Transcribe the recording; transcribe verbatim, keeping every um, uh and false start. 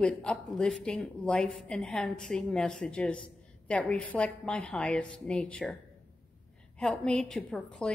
With uplifting, life-enhancing messages that reflect my highest nature. Help me to proclaim.